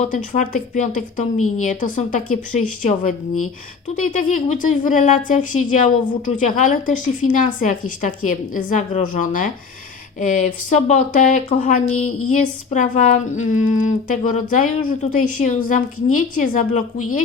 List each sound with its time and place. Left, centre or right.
0.0 s a woman's voice: left